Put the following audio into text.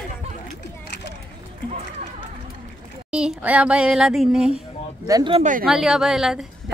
ඔයා බය වෙලාද ඉන්නේ? දැන් නම් බය නෑ. මල්ලි ඔයා බය වෙලාද?